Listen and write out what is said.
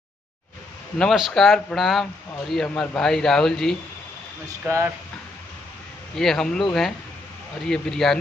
नमस्कार, प्रणाम। और ये हमारे भाई राहुल जी। नमस्कार। ये हम लोग हैं और ये बिरयानी।